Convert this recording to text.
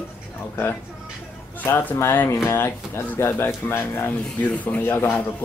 Okay. Shout out to Miami, man. I just got back from Miami. Miami's beautiful, man. Y'all gonna have a